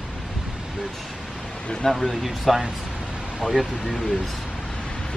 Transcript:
Which there's not really huge science. All you have to do is